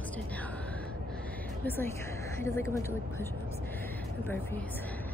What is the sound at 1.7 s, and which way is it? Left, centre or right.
Speech, centre.